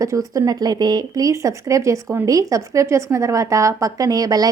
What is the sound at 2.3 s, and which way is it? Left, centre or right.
A woman's voice, right.